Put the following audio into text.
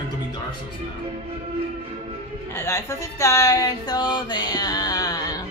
To be Dark Souls now. Yeah, Dark Souls is Dark Souls, and.